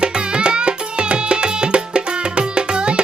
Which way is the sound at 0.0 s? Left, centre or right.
Right.